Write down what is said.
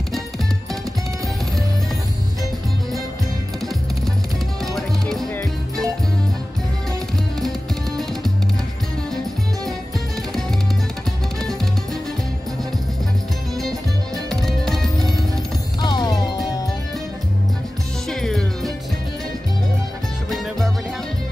What a cute pig. Oh, shoot. Should we move over to him?